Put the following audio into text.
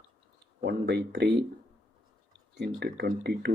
1 by 3 into 22.